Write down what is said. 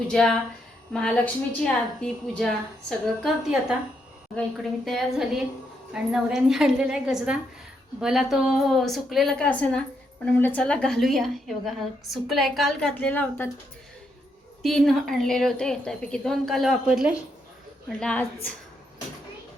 पूजा, महालक्ष्मीची आरती, पूजा सगळं करते आता. बघा, इकडे मी तयार झाली आहे आणि नवऱ्याने आणलेला आहे गजरा. भला तो सुकलेला का असे ना, पण म्हटलं चला घालूया. हे बघा, हा सुकला आहे, काल घातलेला होता. तीन आणलेले होते, त्यापैकी दोन काल वापरले. म्हटलं आज.